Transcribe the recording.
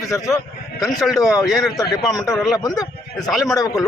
Officers, consult ಏನಿರ್ತಾರೆ department ಅವರೆಲ್ಲ ಬಂದು ಸಾಲ್ವ್ ಮಾಡಬೇಕು.